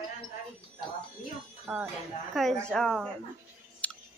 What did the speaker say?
Cause.